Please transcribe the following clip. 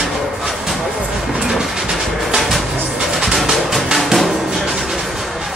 (no speech)